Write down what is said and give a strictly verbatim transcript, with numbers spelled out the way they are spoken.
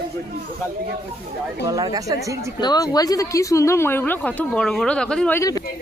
গলার কাছটা ঝিকঝিক। তো বলছি তো কি সুন্দর ময়ূরগুলো, কত বড় বড়। দেখো দিন ওইগুলো।